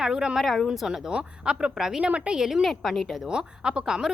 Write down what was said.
அழுகுற மாதிரி அழுவுன்னு சொன்னதும், அப்புறம் பிரவீனை மட்டும் எலிமினேட் பண்ணிட்டதும், அப்போ.